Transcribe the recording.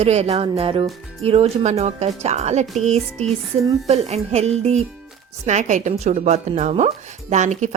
ఎలా ఉన్నారు? ఈరోజు మనం ఒక చాలా tasty, simple and healthy snack item చూడబోతున్నాము. దానికి